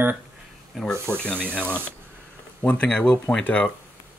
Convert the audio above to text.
And we're at 14 on the Emma. One thing I will point out,